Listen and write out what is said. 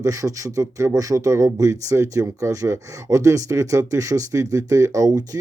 Треба щось робити з цим, каже, один з 36 дітей аутист.